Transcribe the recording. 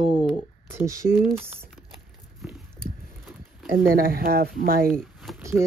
Tissues. And then I have my